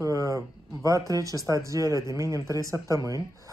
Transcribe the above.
Va trece stadierea de minim 3 săptămâni.